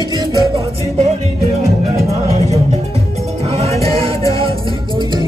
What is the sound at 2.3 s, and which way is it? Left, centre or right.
Music, right.